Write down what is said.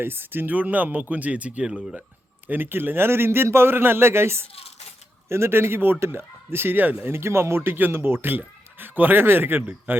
Guys, ചിഞ്ചൂടിനും അമ്മക്കും ചേച്ചിക്കേ ഉള്ളൂ ഇവിടെ, എനിക്കില്ല. ഞാനൊരു ഇന്ത്യൻ പൗരനല്ലേ ഗൈസ്, എന്നിട്ട് എനിക്ക് ബോട്ടില്ല. ഇത് ശരിയാവില്ല. എനിക്ക് മമ്മൂട്ടിക്കൊന്നും ബോട്ടില്ല, കുറേ പേരൊക്കെ ഉണ്ട്.